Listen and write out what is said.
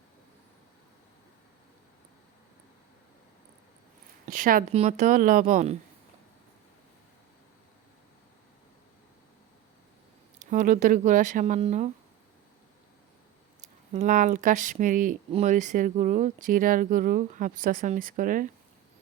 স্বাদ মতো লবণ, হলুদের গুঁড়া সামান্য, লাল কাশ্মীরি মরিচের গুঁড়ো, জিরার গুঁড়ো হাফ চা চামচ করে।